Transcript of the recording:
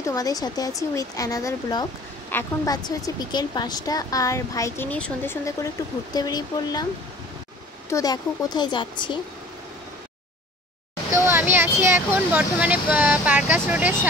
তোমাদের সাথে আছি with another blog. এখন বাজছে হচ্ছে বিকেল 5টা, আর ভাইকে নিয়ে সন্ধ্যে সন্ধ্যে করে একটু ঘুরতে বেরিয়ে পড়লাম। তো দেখো কোথায় যাচ্ছি। তো আমি আছি এখন বর্ধমানে পার্কাস রোডের।